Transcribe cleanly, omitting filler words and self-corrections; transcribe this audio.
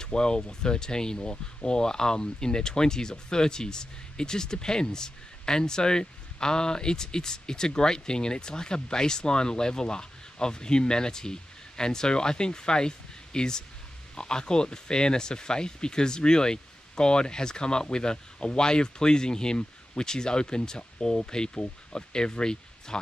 12 or 13 or in their 20s or 30s. It just depends. And so it's a great thing, and it's like a baseline leveler of humanity. And so I think faith is, I call it the fairness of faith, because really God has come up with a way of pleasing him which is open to all people of every type.